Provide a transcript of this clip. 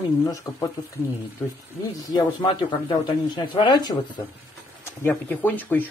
Немножко потускнее. То есть, видите, я вот смотрю, когда вот они начинают сворачиваться, я потихонечку еще.